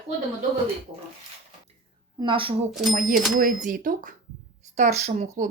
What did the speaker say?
Переходимо до великого. У нашого кума є двоє діток. Старшому хлопцю.